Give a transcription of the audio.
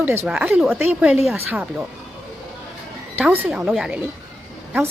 လုပ်တယ်ဆိုတာအဲ့ဒီလိုအသေးအဖွဲလေးကစပြီးတော့ဒေါင်းစိတ်အောင်လုပ်ရတယ်လေ။